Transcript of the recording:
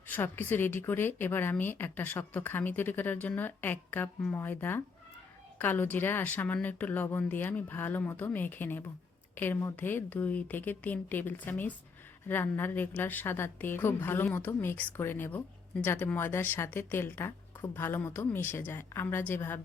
সব কিছু রেডি করে এবার আমি একটা শক্ত খামি তৈরি করার জন্য 1 কাপ ময়দা, কালো জিরা আর সামান্য একটু লবণ দিয়ে আমি ভালো মতো মেখে নেব। এর মধ্যে 2 থেকে 3 টেবিল চামচ রান্নার রেগুলার সাদা তেল খুব ভালো মতো মিক্স করে নেব, যাতে ময়দার সাথে তেলটা খুব ভালো মতো মিশে যায়। আমরা যেভাবে